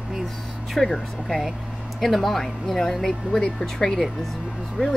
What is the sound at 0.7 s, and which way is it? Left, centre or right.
Speech, centre.